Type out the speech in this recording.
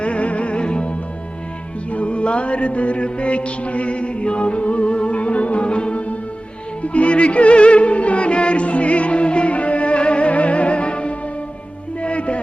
Yıllardır bekliyorum, bir gün dönersin diye. Neden?